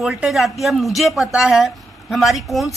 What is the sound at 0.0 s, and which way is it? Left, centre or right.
A man's voice, centre.